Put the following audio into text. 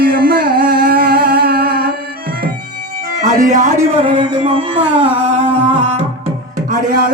அம்மா அடி ஆடி வர வேண்டும் அம்மா. அடி.